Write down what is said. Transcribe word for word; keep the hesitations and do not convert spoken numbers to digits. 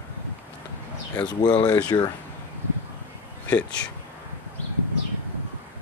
as well as your pitch.